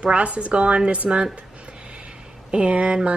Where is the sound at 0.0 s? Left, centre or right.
Right.